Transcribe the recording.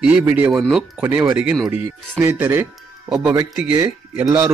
ಈ ವಿಡಿಯೋವನ್ನು ಕೊನೆಯವರೆಗೆ ನೋಡಿ. ಸ್ನೇಹಿತರೆ, ಒಬ್ಬ ವ್ಯಕ್ತಿಗೆ ಎಲ್ಲರೂ.